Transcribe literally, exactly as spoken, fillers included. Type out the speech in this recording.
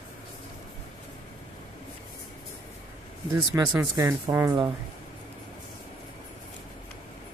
This Mason's gain formula.